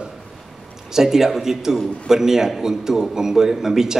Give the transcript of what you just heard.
Saya tidak begitu berniat untuk membincangkan.